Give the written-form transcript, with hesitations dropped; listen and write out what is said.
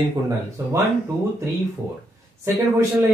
దీనికి ఉండాలి. So 1 2 3 4. Second position లో.